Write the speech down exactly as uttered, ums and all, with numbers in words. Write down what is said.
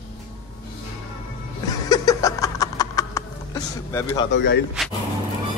मैं भी खाता हूँ गाइस।